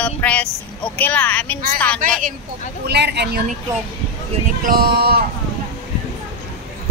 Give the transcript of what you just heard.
Price okay lah. I mean standard. I buy in Popular and Uniqlo. Uniqlo.